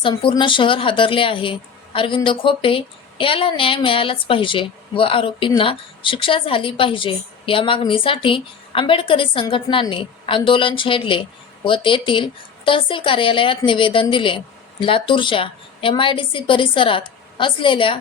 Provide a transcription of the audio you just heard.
संपूर्ण शहर हादरले आहे. अरविंद खोपे याला न्याय मिळालाच पाहिजे व आरोपींना शिक्षा झाली पाहिजे या मागणीसाठी आंबेडकरी संघटनांनी आंदोलन छेडले व तेथील तहसील कार्यालयात निवेदन दिले. लातूरच्या MIDC परिसरात असलेल्या.